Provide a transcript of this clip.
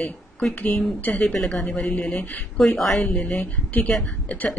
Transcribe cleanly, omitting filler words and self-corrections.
कोई क्रीम चेहरे पे लगाने वाली ले लें, कोई ऑयल ले लें, ठीक है। अच्छा।